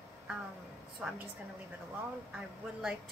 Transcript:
So I'm just going to leave it alone. I would like